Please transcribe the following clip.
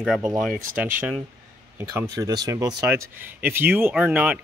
Grab a long extension and come through this way on both sides. If you are not